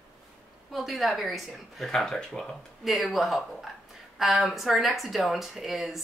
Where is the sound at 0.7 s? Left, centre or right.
Centre.